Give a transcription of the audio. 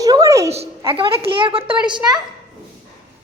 করিস, একেবারে ক্লিয়ার করতে পারিস না।